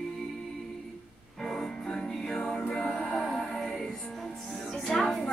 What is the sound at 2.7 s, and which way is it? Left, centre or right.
Music, left.